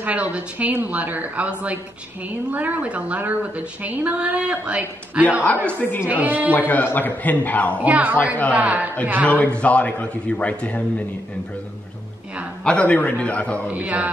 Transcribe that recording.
Title, The Chain Letter. I was like, chain letter? Like a letter with a chain on it? Like, yeah, I was thinking of like a pen pal, almost like a Joe Exotic, like if you write to him in prison or something. Yeah. I thought they were gonna do that. I thought it would be fun.